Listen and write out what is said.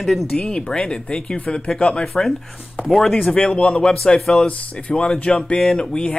D. Brandon, thank you for the pickup, my friend. More of these available on the website, fellas. If you want to jump in, we